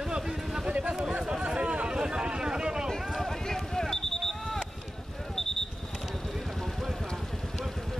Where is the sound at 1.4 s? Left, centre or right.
Right.